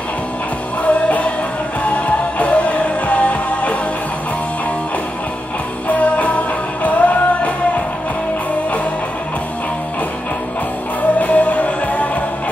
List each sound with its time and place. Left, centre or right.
0.8 s music: left
5.9 s music: left
11.1 s music: left